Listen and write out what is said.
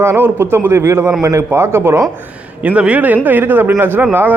ஒரு புத்தம் புதிய வீடு தான் நம்ம இன்றைக்கி பார்க்க போகிறோம். இந்த வீடு எங்கே இருக்குது அப்படின்னாச்சுன்னா,